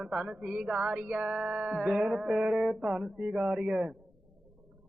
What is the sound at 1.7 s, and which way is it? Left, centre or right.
A man's voice, centre.